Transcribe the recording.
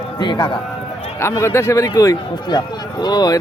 জি কাকা। আমাকে দেশে বাড়ি কই? কুষ্টিয়া। ও।